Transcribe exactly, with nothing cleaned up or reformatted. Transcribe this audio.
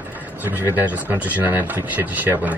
Coś mi się wydaje, że skończy się na Netflixie dzisiaj albo na